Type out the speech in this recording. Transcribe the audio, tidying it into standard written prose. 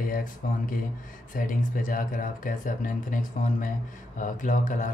X phone की settings पे जाकर आप कैसे अपने इन्फिनिक्स फ़ोन में क्लॉक अलार्म।